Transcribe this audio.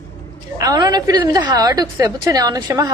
আমার মনে হয় ফ্রিজের মধ্যে হাওয়া ঢুকছে, বুঝছেন? অনেক সময়।